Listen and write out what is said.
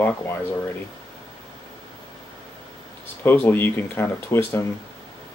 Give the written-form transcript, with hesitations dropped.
Clockwise already. Supposedly you can kind of twist them.